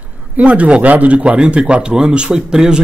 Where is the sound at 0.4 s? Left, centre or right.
Right.